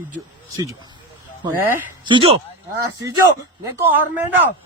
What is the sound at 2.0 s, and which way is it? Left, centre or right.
Speech, right.